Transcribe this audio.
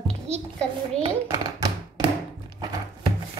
Complete coloring.